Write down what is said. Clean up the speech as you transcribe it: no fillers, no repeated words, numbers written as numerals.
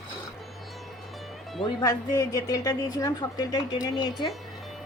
বড়ি ভাজতে যে তেলটা দিয়েছিলাম সব তেলটাই টেনে নিয়েছে।